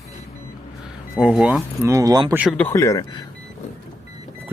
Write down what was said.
Ого, ну лампочок до холєри.